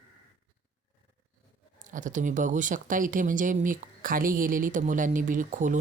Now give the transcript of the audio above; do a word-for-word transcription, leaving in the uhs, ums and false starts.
आता तुम्ही बघू शकता इथे, म्हणजे मी खाली गेलेली तर मुलांनी बिल खोलून.